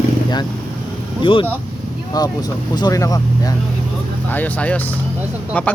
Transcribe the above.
Yan. Yun. Oh, puso. Puso rin ako. Yan. Ayos, ayos. Mapag